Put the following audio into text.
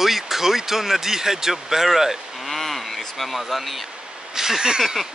कोई तो नदी है जो बह रहा है। इसमें मजा नहीं है।